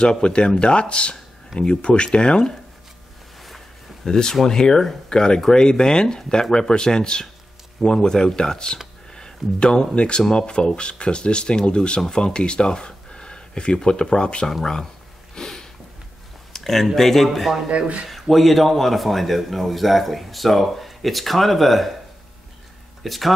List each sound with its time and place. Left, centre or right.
0.0 s speech: left
4.0 s speech: centre
15.3 s a sound: centre
16.5 s a sound: centre
16.9 s speech: centre
17.6 s a man's voice: right
18.3 s a man's voice: centre
23.0 s a man's voice: centre